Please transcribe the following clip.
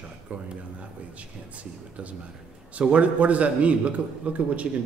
Shot going down that way that you can't see, but it doesn't matter. So what does that mean? Look at what you can